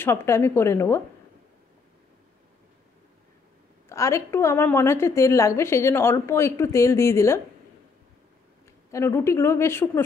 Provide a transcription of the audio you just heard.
সবটা আমি করে নেব। আর একটু আমার মনে হচ্ছে তেল লাগবে, সেই জন্য অল্প একটু তেল দিয়ে দিলাম, কেন রুটিগুলো বেশ শুকনো।